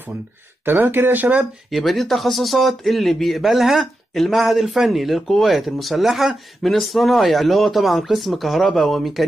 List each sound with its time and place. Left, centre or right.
0.7 s speech: right
1.7 s speech: centre